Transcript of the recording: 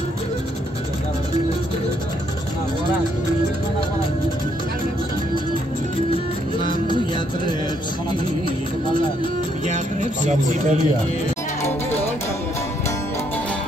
Να μου γιατρέψει, γιατρέψει.